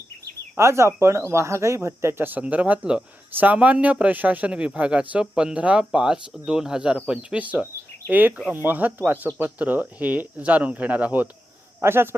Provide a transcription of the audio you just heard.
आज आपण महागाई भत्त्याच्या संदर्भातलं सामान्य प्रशासन विभागाचं 15/5/2025 एक महत्त्वाचं पत्र हे जाणून घेणार आहोत. अशाच.